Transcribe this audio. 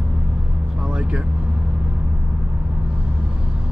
I like it.